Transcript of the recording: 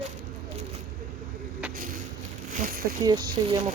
Ось такі ще є.